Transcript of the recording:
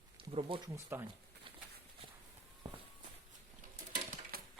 В робочому стані.